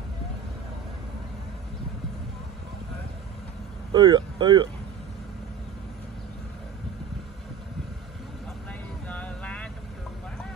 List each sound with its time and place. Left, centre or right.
3.9 s speech: centre
9.1 s vehicle: centre